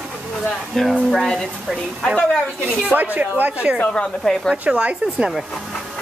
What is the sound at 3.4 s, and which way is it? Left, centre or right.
Speech, right.